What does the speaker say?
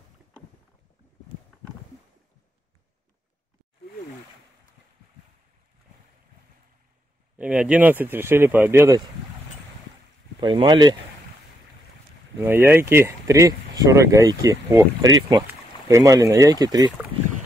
Время 11, решили пообедать. Поймали на яйки 3 шурагайки. О, рифма. Поймали на яйки 3.